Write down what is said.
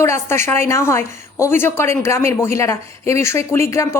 রাস্তা সারাই না হয় অভিযোগ করেন গ্রামের মহিলারা। এ বিষয়ে কুড়িগ্রাম।